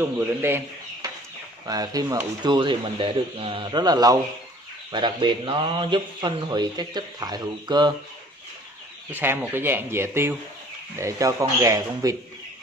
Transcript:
Trùng ruồi lính đen. Và khi mà ủ chua thì mình để được rất là lâu, và đặc biệt nó giúp phân hủy các chất thải hữu cơ sang một cái dạng dễ tiêu để cho con gà con vịt.